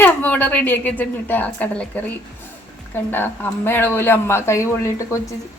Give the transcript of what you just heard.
അമ്മ ഇവിടെ റെഡിയാക്കി വെച്ചിട്ടുണ്ട് കടലക്കറി. കണ്ട അമ്മയുടെ പോലും അമ്മ കൈ പൊള്ളിയിട്ട് കൊച്ച്.